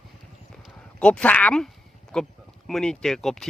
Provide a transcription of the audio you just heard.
กบสามกบมื้อนี้เจอกบ